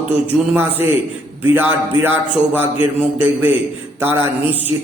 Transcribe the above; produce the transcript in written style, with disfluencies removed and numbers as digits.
তো জুন মাসে বিরাট বিরাট সৌভাগ্যের মুখ দেখবে, তারা নিশ্চিত।